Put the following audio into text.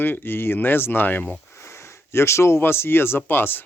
Ми її не знаємо. Якщо у вас є запас